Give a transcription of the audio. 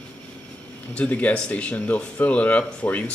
to the gas station. They'll fill it up for you.